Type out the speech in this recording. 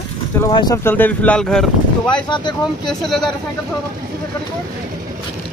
चलो भाई साहब चलते अभी फिलहाल घर। तो भाई साहब देखो हम कैसे ले जा रहे साइकिल, थोड़ा पीछे से खड़ी को।